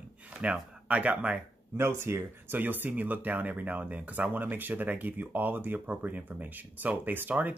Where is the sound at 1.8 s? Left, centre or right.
Right.